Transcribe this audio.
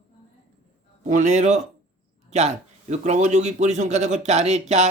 15 4। এবার ক্রমযৌগিক পরিসংখ্যা দেখো, 4-এ 4।